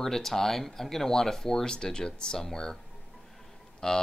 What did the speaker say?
At a time. I'm going to want a fours digit somewhere.